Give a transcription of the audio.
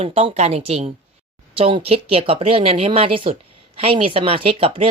ต้องการจริงๆ จงคิดเกี่ยวกับเรื่องนั้นให้มากที่สุด ให้มีสมาธิกับเรื่อง